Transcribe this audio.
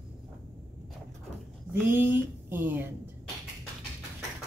The end.